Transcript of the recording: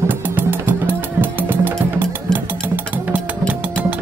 (no speech)